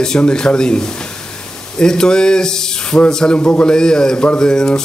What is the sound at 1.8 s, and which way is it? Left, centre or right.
Speech, centre.